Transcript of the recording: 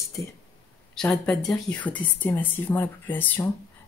J'arrête pas de dire qu'il faut tester massivement la population.